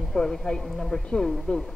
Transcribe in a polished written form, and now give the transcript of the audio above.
For Lehighton, number 2, Luke.